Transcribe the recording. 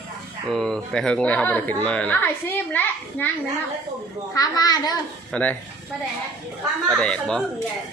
แต่เฮิงเลยเฮาบ่ได้ขึ้นมานะ เอาให้ซีมและย่างเลยเนาะ ขามาเด้อ อันใด ปลาแดก ปลาแดกบ่?